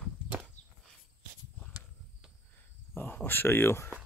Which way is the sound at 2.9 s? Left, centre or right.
Left.